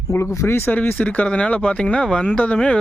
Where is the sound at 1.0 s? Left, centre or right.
Left.